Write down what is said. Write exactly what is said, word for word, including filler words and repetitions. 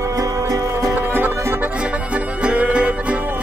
(no speech)